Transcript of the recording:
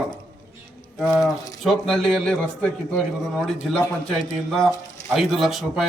ಚೋಕ್ನಹಳ್ಳಿಯಲ್ಲಿ ರಸ್ತೆ ಕಿತ್ತೋಗಿರೋದು ನೋಡಿ ಜಿಲ್ಲಾ ಪಂಚಾಯಿತಿಯಿಂದ 5 ಲಕ್ಷ ರೂಪಾಯಿ.